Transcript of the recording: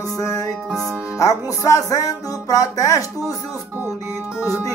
Conceitos, alguns fazendo protestos e os políticos de